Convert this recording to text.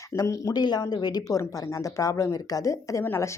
இந்த முடியெல்லாம் வந்து வெடிப்பு வரும் பாருங்கள், அந்த ப்ராப்ளம் இருக்காது. அதே மாதிரி நல்லா.